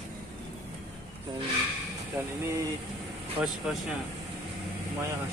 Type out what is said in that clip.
Dan ini host-hostnya, semuanya host.